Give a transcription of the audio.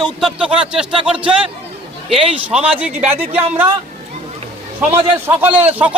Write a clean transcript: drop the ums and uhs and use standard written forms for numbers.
উত্তপ্ত করার চেষ্টা করছে। এই সামাজিক ব্যাধিকে আমরা সমাজের সকল।